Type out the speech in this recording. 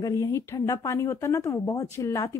अगर यही ठंडा पानी होता ना तो वो बहुत चिल्लाती।